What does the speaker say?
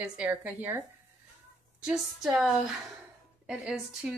It's Erica here. Just, it is